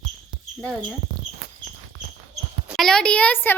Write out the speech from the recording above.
എന്താ പറഞ്ഞു? Hello dears.